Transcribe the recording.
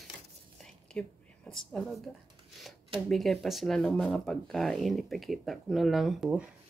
Thank you very much talaga. Nagbigay pa sila ng mga pagkain. Ipakita ko na lang po.